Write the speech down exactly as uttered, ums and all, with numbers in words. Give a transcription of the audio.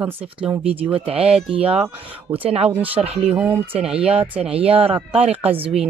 تنصيفط لهم فيديوهات عادية وتنعاود نشرح لهم، تنعيا تنعيا، راه الطريقة زوينة.